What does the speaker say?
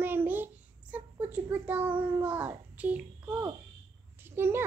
में भी सब कुछ बताऊंगा, ठीक है ना।